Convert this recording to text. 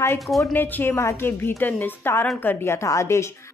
High court ने 6 माह के भीतर निस्तारण कर दिया था आदेश।